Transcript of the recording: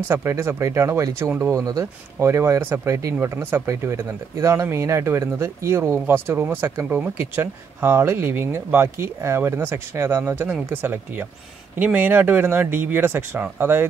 Separate separate ആണ് വലിച്ചു കൊണ്ടുപോകുന്നത്. ഓരോ വയർ സെപ്പറേറ്റ്, ഇൻവെർട്ടറിന് സെപ്പറേറ്റ് വരുന്നുണ്ട്. ഇതാണ് മെയിനായിട്ട് വരുന്നത്. ഈ room, first room, second room, kitchen, hall, living, ബാക്കി വരുന്ന സെക്ഷൻ ഏതാണെന്ന് വെച്ചാൽ നിങ്ങൾക്ക് സെലക്ട് ചെയ്യാം. ഇനി മെയിനായിട്ട് വരുന്നത് DBയുടെ സെക്ഷനാണ്. അതായത്